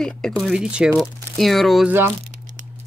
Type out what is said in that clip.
E come vi dicevo in rosa.